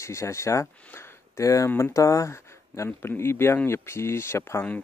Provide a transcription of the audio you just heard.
Shisha shisha. Te mynta ngan pyni biang ïa phi shaphang.